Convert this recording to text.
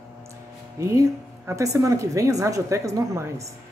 E até semana que vem as radiotecas normais.